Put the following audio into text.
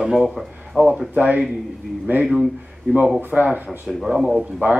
Dan mogen alle partijen die meedoen, die mogen ook vragen gaan stellen. Die worden allemaal openbaar.